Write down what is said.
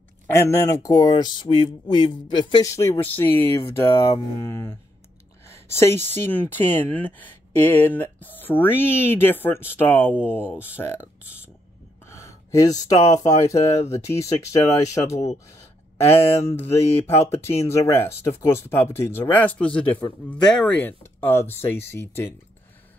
And then, of course, we've officially received Saesee Tiin in 3 different Star Wars sets. His Starfighter, the T6 Jedi Shuttle, and the Palpatine's Arrest. Of course, the Palpatine's Arrest was a different variant of Saesee Tiin.